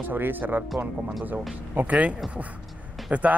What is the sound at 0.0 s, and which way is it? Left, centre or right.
Speech, right.